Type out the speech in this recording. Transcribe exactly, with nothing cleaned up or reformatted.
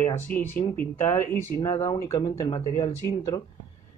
Así, sin pintar y sin nada, únicamente el material cintro.